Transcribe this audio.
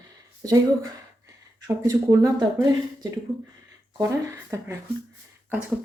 তো যাই হোক, সব কিছু করলাম, তারপরে যেটুকু করার, তারপর এখন কাজকর্ম।